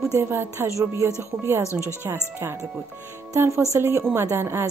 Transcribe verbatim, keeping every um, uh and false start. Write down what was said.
بوده و تجربیات خوبی از اونجا کسب کرده بود. در فاصله اومدن از.